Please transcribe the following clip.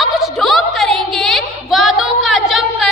कुछ ढोंग करेंगे, वादों का जमकर।